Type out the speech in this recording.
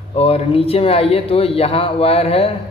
और नीचे में आइए तो यहाँ वायर है।